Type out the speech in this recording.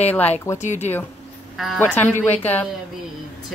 Like? What do you do? What time do you wake up?